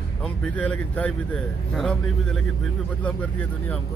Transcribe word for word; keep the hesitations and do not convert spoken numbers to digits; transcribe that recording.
हम पीते हैं लेकिन चाय पीते हैं, शराब नहीं पीते, लेकिन फिर भी बदनाम करती है दुनिया हमको।